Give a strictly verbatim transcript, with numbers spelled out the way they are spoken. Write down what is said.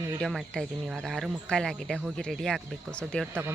Video ಮಾಡ್ತಾಯಿದ್ದೀನಿ. ಇವಾಗ ಆರು ಮುಕ್ಕಾಲಾಗಿದೆ, ಹೋಗಿ ರೆಡಿ ಆಗಬೇಕು. ಸೊ ದೇವ್ರು ತೊಗೊಂಡು.